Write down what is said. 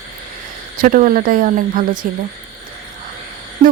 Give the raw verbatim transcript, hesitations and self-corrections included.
ছোটোবেলাটাই অনেক ভালো ছিল।